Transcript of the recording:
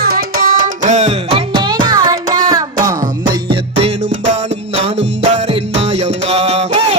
தாம் தையத்தேனும் பாலும் நானும் தாரேன் மாயவா.